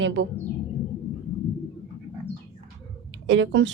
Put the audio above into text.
নেব। এরকম।